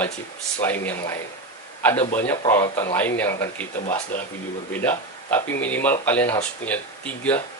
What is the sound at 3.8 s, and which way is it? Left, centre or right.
Speech, left.